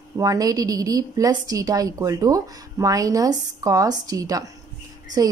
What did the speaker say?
180 degree plus theta equal to minus cos theta. So.